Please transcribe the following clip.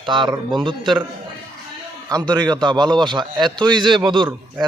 তার বন্ধুত্বের আন্তরিকতা, ভালোবাসা এতই যে মধুর।